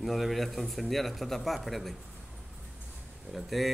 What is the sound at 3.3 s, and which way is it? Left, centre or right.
Speech, centre.